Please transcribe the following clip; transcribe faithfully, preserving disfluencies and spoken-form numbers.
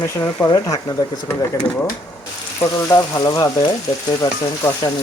মেশানোর পরে ঢাকনাটা কিছুক্ষণ রেখে দেবো। পটলটা ভালোভাবে দেখতেই পাচ্ছেন কষা।